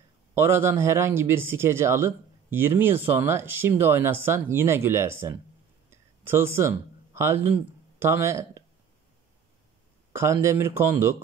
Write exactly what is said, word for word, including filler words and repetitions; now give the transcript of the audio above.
Oradan herhangi bir skeci alıp yirmi yıl sonra şimdi oynatsan yine gülersin. Tılsım, Haldun Taner, Kandemir Konduk.